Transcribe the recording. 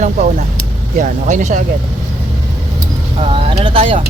Lang pauna. Yan, okay na siya agad. Ano na tayo?